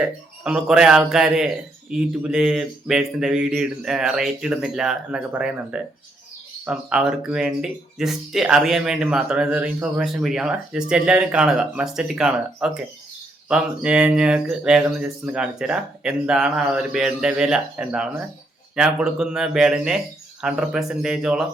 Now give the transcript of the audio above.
നമ്മൾ കുറേ ആൾക്കാർ യൂട്യൂബിൽ ബേഡ്സിന്റെ വീഡിയോ ഇടുന്ന റേറ്റ് ഇടുന്നില്ല എന്നൊക്കെ പറയുന്നുണ്ട്. അപ്പം അവർക്ക് വേണ്ടി ജസ്റ്റ് അറിയാൻ വേണ്ടി മാത്രം, ഇതൊരു ഇൻഫർമേഷൻ വീഡിയോ ആണ്. ജസ്റ്റ് എല്ലാവരും കാണുക, മസ്റ്റായിട്ട് കാണുക. ഓക്കെ, അപ്പം ഞാൻ നിങ്ങൾക്ക് വേഗം ജസ്റ്റ് ഒന്ന് കാണിച്ചു തരാം എന്താണ് ആ ഒരു ബേഡിന്റെ വില എന്താണെന്ന്. ഞാൻ കൊടുക്കുന്ന ബേഡിന് 100%ഓളം.